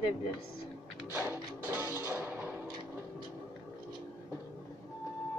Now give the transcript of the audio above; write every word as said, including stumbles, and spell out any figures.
Edebiliriz.